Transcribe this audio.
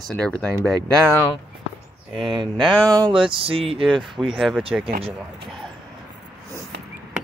Send everything back down. And now let's see if we have a check engine light.